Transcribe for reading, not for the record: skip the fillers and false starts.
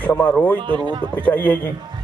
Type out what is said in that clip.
شمع روز درود پہنچائیے جی۔